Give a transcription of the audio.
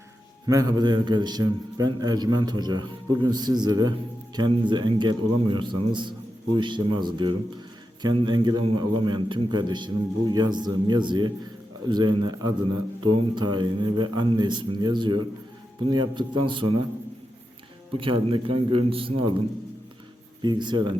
Merhaba değerli kardeşlerim, ben Ercüment Hoca. Bugün sizlere kendinize engel olamıyorsanız bu işlemi hazırlıyorum. Kendine engel olamayan tüm kardeşlerim bu yazdığım yazıyı üzerine adını, doğum tarihini ve anne ismini yazıyor. Bunu yaptıktan sonra bu kağıdın ekran görüntüsünü alın. Bilgisayardan.